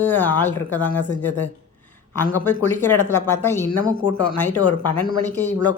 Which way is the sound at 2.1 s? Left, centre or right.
Centre.